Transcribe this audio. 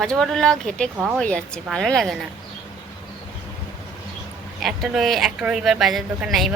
হযবরল ঘেটে খাওয়া হয়ে যাচ্ছে, ভালো লাগে না। একটা রবিবার বাজার দোকান নাই।